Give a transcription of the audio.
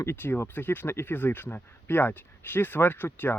І тіло, психічне і фізичне. 5. Шість сфер чуття.